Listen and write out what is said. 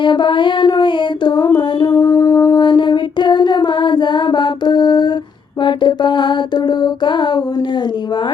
बायानो येतो म्हणून विठ्ठल माझा बाप, वाट पाहतो डोकावून.